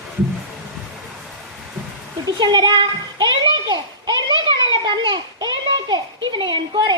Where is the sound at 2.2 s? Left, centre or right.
Right.